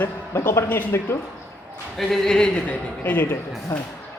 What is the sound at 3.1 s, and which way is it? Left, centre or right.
Speech, left.